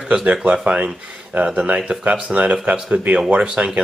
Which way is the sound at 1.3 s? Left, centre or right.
Right.